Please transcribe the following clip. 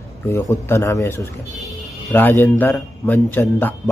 क्योंकि ख़ुद तन्हा महसूस किया। राजेंद्र मनचंदा।